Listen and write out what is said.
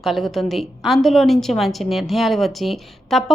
కలుగుతుంది. అందులో నుంచి మంచి నిర్ణయాలు వచ్చి తప్ప.